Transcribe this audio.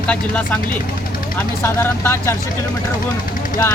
जिल्हा सांगली. आम्ही साधारणतः 400 किलोमीटरहून या.